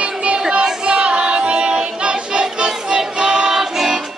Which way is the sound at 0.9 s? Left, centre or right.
Right.